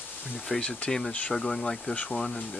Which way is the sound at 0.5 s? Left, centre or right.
Centre.